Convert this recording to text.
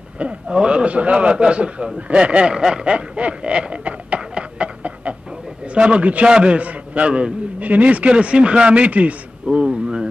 האוטו שלך ואתה שלך. סבא, גוט שבת. שנזכה לשמחה אמיתית. אמן.